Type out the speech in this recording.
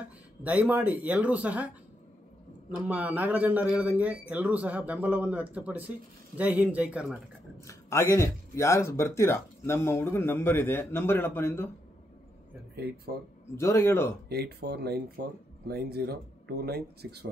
ದಯಮಾಡಿ ಎಲ್ಲರೂ ಸಹ ನಮ್ಮ ನಾಗರಾಜಣ್ಣವ್ರು ಹೇಳ್ದಂಗೆ ಎಲ್ಲರೂ ಸಹ ಬೆಂಬಲವನ್ನು ವ್ಯಕ್ತಪಡಿಸಿ. ಜೈ ಹಿಂದ್, ಜೈ ಕರ್ನಾಟಕ. ಹಾಗೇನೆ ಯಾರು ಬರ್ತೀರಾ, ನಮ್ಮ ಹುಡುಗನ ನಂಬರ್ ಇದೆ. ನಂಬರ್ ಹೇಳಪ್ಪ ನಿಂದು. 84 ಜೋರಾಗಿ ಹೇಳು. 8494902961.